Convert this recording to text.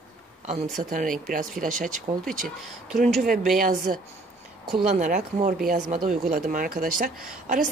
Anımsatan renk biraz flaş açık olduğu için turuncu ve beyazı kullanarak mor bir yazmada uyguladım arkadaşlar.